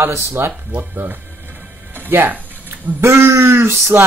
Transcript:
Slap? What the? Yeah. Boo slap.